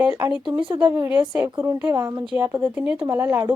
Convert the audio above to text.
आणि तुम्ही सुद्धा व्हिडिओ सेव्ह करून ठेवा, म्हणजे या पद्धतीने तुम्हाला लाडू.